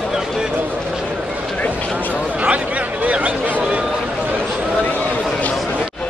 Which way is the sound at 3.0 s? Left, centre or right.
Right.